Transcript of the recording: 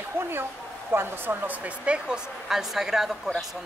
Junio, cuando son los festejos al Sagrado Corazón.